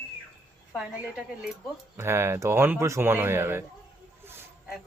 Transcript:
Finally এটাকে লেপবো। হ্যাঁ, তখন পুরো সমান হয়ে যাবে।